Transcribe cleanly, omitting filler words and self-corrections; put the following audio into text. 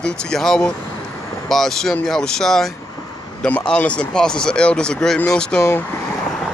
Due to Yahweh, by Hashem Yahweh Shai, the Ma'alis and Apostles and Elders of Great Millstone.